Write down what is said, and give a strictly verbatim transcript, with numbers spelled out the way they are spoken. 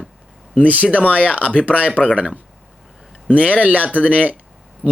നിശിതമായ അഭിപ്രായ പ്രകടനം, നേരല്ലാത്തതിനെ.